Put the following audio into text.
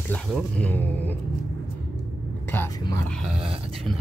تلاحظون انه كافي، ما راح ادفنها.